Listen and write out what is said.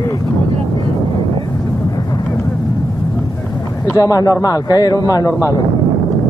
Iso é máis normal, caer é máis normal.